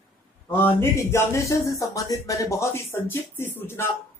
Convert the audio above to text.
NEET examination से संबंधित मैंने बहुत ही संक्षिप्त सी सूचना।